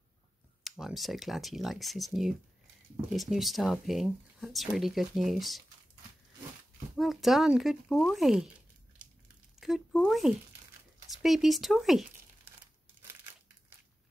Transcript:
Oh, I'm so glad he likes his new star being. That's really good news. Well done, good boy. Good boy. It's baby's toy.